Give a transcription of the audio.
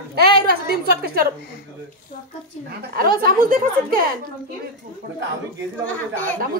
এই রস ডিম চটকাস আরো চামচ দেখাচ্ছিস কেন? চামচ।